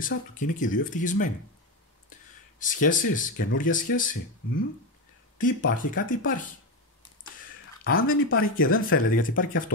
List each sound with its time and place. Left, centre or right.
0.0 s speech: left
2.6 s speech: left
5.4 s speech: left
7.8 s speech: left